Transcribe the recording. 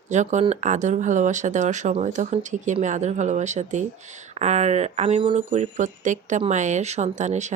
যখন আদর ভালোবাসা দেওয়ার সময় তখন ঠিকই আমি আদর ভালোবাসা দিই। আর আমি মনে করি প্রত্যেকটা মায়ের সন্তানের সাথে।